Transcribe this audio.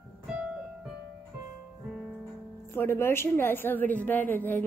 For the merchandise of it is better than